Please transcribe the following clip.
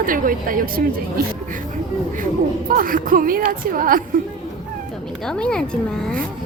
들고 있다, 욕심쟁이. 오빠, 고민하지 마. 고민 고민하지 마.